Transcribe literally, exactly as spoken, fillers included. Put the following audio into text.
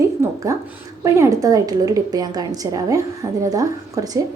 നോക്കുക. അപ്പോൾ ഇനി അടുത്തതായിട്ടുള്ളൊരു ടിപ്പ് ഞാൻ കാണിച്ചു തരാവേ. അതിനിതാ കുറച്ച്.